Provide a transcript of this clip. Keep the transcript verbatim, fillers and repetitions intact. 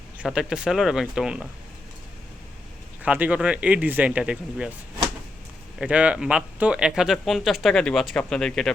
সাথে একটা স্যালোয়ার এবং একটা ওড়না। খাদি কটনের এই ডিজাইনটা দেখুন ভিউয়ার্স, এটা মাত্র এক হাজার পঞ্চাশ টাকা দিব আজকে আপনাদেরকে এটা।